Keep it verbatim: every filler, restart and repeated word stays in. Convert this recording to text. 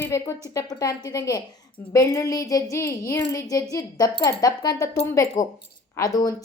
ಬೇಕು ಚಿಟಪಟ ಅಂತಿದ್ದಂಗೆ ಬೆಳ್ಳುಳ್ಳಿ ಜಜ್ಜಿ, ಈರುಳ್ಳಿ ಜಜ್ಜಿ ದಪ್ಕ ದಪ್ಕ ಅಂತ ತುಂಬಬೇಕು. ಅದು ಒಂದು.